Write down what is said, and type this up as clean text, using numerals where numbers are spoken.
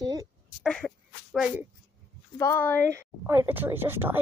Right. Bye. I literally just died.